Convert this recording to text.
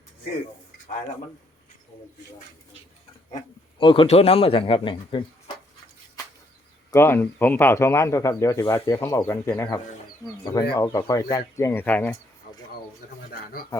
ซื้อขายแล้วมัน โอ้ย คนโทรนำมาสั่นครับนี่ ก็ผมฟ้าวโทรมาตัวครับ เดี๋ยวสิว่าเสียคำเว้ากันสินะครับ ถ้าเพิ่นเอาก็ค่อยแจ้งให้ทายไหม เอาบ่เอาก็ธรรมดาเนาะ ครับ